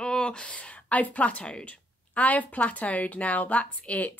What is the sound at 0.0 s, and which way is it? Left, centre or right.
Speech, centre.